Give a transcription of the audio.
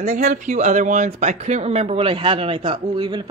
And they had a few other ones, but I couldn't remember what I had, and I thought, oh, even if